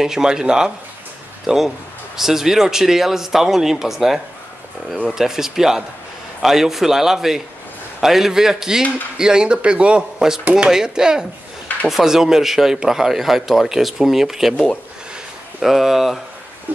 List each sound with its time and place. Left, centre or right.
0.0 s a man's voice: centre
15.6 s speech: centre